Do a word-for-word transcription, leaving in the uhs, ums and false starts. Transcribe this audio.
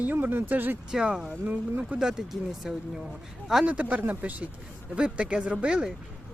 Юмор, ну це життя. Ну, ну куди ти дінешся від нього? А ну тепер напишіть, ви б таке зробили?